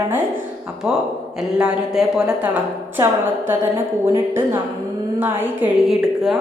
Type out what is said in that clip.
അപ്പോൾ എല്ലാവരും ഇതേപോലെ തിളച്ച വെള്ളത്തെ തന്നെ കൂനിട്ട് നന്നായി കഴുകിയെടുക്കുക.